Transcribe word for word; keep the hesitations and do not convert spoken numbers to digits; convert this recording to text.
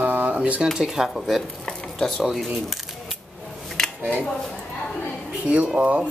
Uh, I'm just gonna take half of it. That's all you need. Okay. Peel off.